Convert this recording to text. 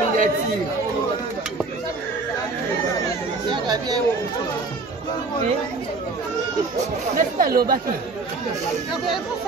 Miniature. Nasi nalobaki.